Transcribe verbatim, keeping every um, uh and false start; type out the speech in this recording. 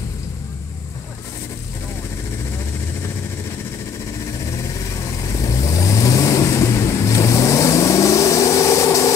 (no speech)